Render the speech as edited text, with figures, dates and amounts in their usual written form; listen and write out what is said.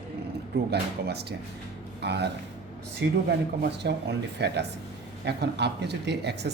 True gynaecomastia. আর সিডো gynaecomastia only fat আছে। এখন আপনি যদি এক্সেস